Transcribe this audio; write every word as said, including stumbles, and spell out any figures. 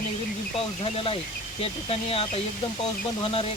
रिमझिम पाऊस झालेला आहे. त्या ठिकाणी आता एकदम पाऊस बंद होणार आहे.